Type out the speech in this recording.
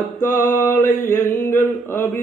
அத்தாலை எங்கள்.